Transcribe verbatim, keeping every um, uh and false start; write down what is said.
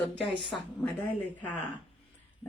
นใจสั่งมาได้เลยค่ะ